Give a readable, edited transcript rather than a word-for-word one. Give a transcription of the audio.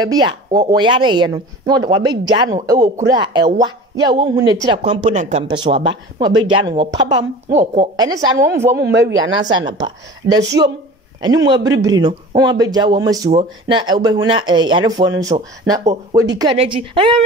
Baabi a wɔyareeɛ no, na wabɛgyaa no wɔ kuro a ɛwa yɛ a wɔnhu n'akyiri akwan mpo na nka mpɛ so aba, na wabɛgyaa no wɔ pabam na wɔkɔ. Ɛne saa no wɔmfoɔ mo mma awia anaasɛ anapa dasuom anim abiribiri no, wɔn abɛgya wɔn asi hɔ, na wobɛhu na yarefoɔ no nso na wɔdi kaa n'akyi.